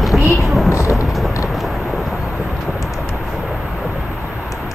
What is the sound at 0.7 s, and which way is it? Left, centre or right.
Vehicle, left.